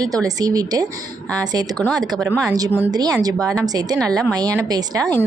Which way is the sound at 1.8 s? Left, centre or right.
Centre.